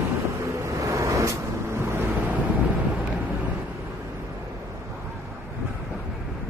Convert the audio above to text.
(no speech)